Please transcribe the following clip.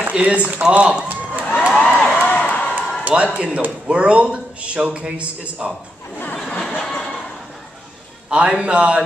Is up? What in the world? Showcase is up. I'm